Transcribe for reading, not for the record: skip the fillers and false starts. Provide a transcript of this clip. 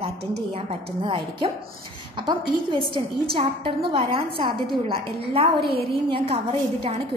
Attend ചെയ്യാൻ പറ്റുന്നതായിരിക്കും. അപ്പം ഈ ക്വസ്റ്റ്യൻ, ഈ ചാപ്റ്ററിന് വരാൻ സാധ്യതയുള്ള എല്ലാ ഒരു ഏരിയയും ഞാൻ കവർ ചെയ്തിട്ടാണ്.